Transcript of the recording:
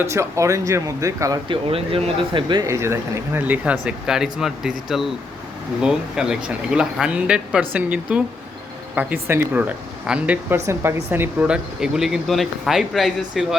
হচ্ছে অরেঞ্জের মধ্যে, কালারটি অরেঞ্জের মধ্যে থাকবে। এই যে দেখেন, এখানে লেখা আছে charisma digital loan collection. এগুলো 100% কিন্তু পাকিস্তানি product, 100% Pakistani product. এগুলি কিন্তু অনেক হাই প্রাইসে সেল হয়।